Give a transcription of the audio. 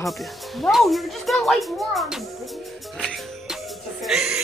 Help you. No, you're just gonna light more on me. It's okay.